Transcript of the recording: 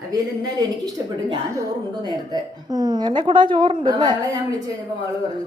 അവിയൽ എന്നാലും എനിക്കിഷ്ടപ്പെട്ടു. ഞാൻ ചോറുണ്ടു നേരത്തെ. എന്നെ കൂടാ ചോറുണ്ട് അല്ലേ? മകളെ ഞാൻ വിളിച്ചു കഴിഞ്ഞപ്പോ മകള് പറഞ്ഞു.